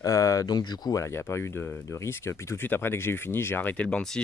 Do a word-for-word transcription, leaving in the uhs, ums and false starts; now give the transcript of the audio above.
Euh, donc du coup voilà, il n'y a pas eu de, de risque. Puis tout de suite après, dès que j'ai eu fini, j'ai arrêté le banc de scie.